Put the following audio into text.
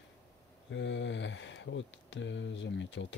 Вот заметил.